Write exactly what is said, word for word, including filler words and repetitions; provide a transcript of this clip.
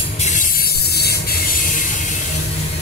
(no speech)